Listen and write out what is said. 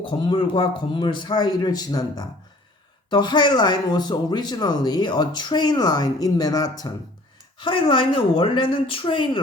건물과 건물 사이를 지난다. The High Line was originally a train line in Manhattan. High Line은 원래는 train